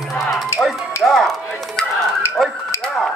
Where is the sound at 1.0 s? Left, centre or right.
Centre.